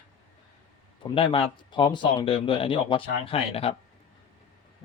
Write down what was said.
ผมได้มาพร้อมซองเดิมด้วย อันนี้ออกวัดช้างให้นะครับ